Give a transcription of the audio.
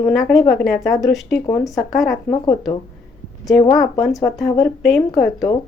जीवनाकडे बघण्याचा दृष्टिकोन सकारात्मक होतो. जेव्हा आपण स्वतःवर प्रेम करतो.